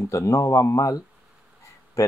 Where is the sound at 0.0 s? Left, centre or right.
Left.